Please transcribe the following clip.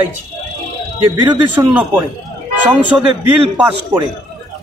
চাইছি যে বিরোধী শূন্য করে সংসদে বিল পাশ করে।